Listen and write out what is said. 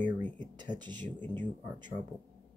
Weary, it touches you and you are troubled.